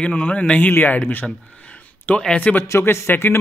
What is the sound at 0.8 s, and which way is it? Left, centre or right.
A man's voice, left.